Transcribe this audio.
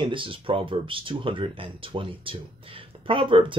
And this is Proverbs 222. The proverb